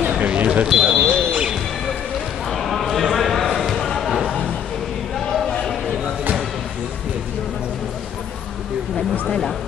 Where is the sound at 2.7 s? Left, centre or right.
Centre.